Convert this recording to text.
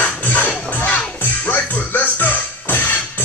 Right foot, left stump.